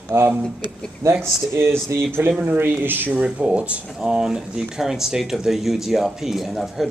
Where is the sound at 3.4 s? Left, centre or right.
Right; by 6.8 s centre.